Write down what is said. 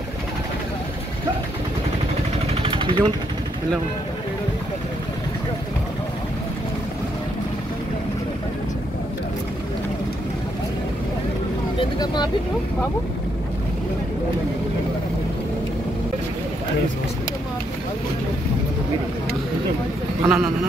ఎందుకమ్మా ఆపిండ్రు బాబు? అన్న.